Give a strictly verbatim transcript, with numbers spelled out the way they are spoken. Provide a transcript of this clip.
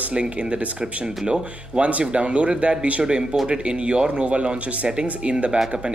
Link in the description below. Once you've downloaded that, be sure to import it in your Nova Launcher settings in the backup and